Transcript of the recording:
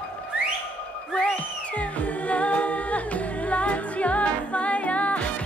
Waiting love lights your fire.